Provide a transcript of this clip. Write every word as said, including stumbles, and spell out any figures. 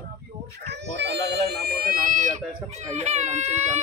और अलग अलग नामों से नाम दिया जाता है इसका, पकैया के नाम से भी जाना।